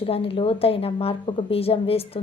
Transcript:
కానీ లోతైన మార్పుకు బీజం వేస్తుంది.